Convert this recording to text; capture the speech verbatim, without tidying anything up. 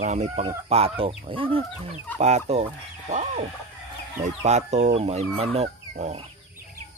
Marami pang pato. Ayan, pato. Wow! May pato, may manok. Oh.